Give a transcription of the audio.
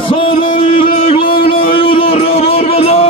Sada ide glavna i udarna borba.